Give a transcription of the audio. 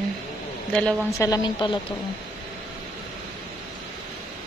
Dalawang salamin pala to.